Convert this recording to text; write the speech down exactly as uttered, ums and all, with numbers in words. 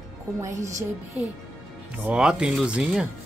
Com R G B. Ó, tem luzinha.